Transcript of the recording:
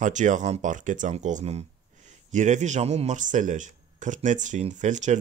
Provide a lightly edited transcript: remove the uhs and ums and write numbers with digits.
Հաճի աղան պառկեց անկողնում։ Երևի ժամուն մրսել էր, քրտնեցրին, ֆելդշեր։